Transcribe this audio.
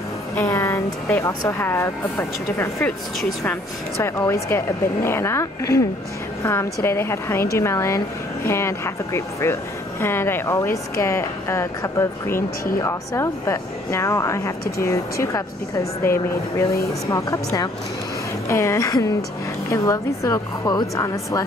And they also have a bunch of different fruits to choose from. So I always get a banana. Today they had honeydew melon and half a grapefruit. And I always get a cup of green tea also, but now I have to do 2 cups because they made really small cups now. And I love these little quotes on the